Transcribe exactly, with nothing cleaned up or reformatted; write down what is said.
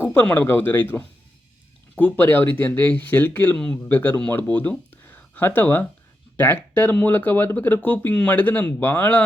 Cooper ಮಾಡಬೇಕಾಗುತ್ತೆ ರೈತರು. Cooper ಯಾವ ರೀತಿ ಅಂದರೆ, ಶೆಲ್ಕಿಲ್ ಬೇಕಾದ್ರೂ ಮಾಡ್ಬೋದು ಅಥವಾ ಟ್ಯಾಕ್ಟರ್ ಮೂಲಕವಾದ ಬೇಕಾದ್ರೆ ಕೂಪಿಂಗ್ ಮಾಡಿದರೆ ನಮ್ಗೆ ಭಾಳ.